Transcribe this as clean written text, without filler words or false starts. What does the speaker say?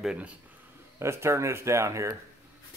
Business. Let's turn this down here.